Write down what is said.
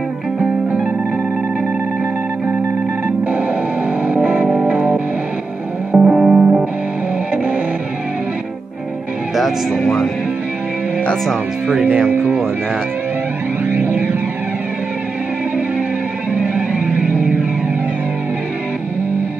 That's the one. That sounds pretty damn cool in that.